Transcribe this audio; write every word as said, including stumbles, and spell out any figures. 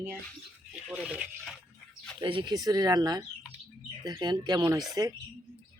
উপরে দাও। এই যে খিচুড়ি রান্না, দেখেন কেমন হয়েছে।